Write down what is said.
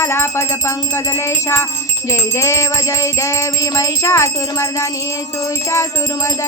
पद पंकजलेशा. जय देव जय देवी महिषासुरमर्दनी सुषासुरमर्दनी.